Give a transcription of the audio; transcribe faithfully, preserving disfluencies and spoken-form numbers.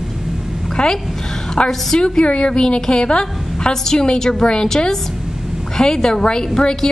Okay, our superior vena cava has two major branches. Okay, the right brachial